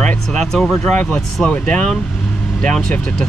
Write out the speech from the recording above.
All right, so that's overdrive. Let's slow it down. Downshift it to